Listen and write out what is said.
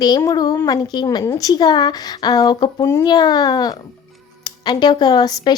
దేవుడు మనకి మంచిగా ఒక పుణ్య అంటే ఒక.